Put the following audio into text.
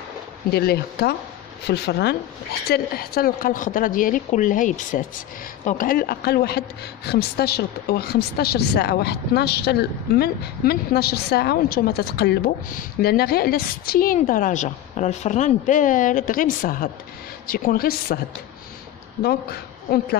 ندير ليه هكا في الفران حتى نلقى الخضرة ديالي كلها يبسات. Donc على الأقل واحد 15 ساعة، واحد 12 من 12 ساعة وأنتم تتقلبوا، لأن غير على 60 درجه راه الفران بارد غير مصهد، تيكون غير الصهد. Donc.